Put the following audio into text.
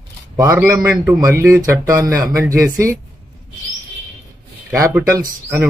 Parliament మళ్ళీ చట్టాన్ని amend చేసి క్యాపిటల్స్ అని.